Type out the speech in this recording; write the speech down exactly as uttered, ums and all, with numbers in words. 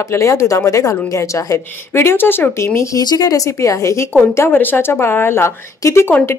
आपल्याला या दुधामध्ये घालून घ्यायच्या आहेत. व्हिडिओच्या शेवटी मी ही जी काही रेसिपी आहे ही कोणत्या वर्षाच्या बाळाला किती क्वांटिटी.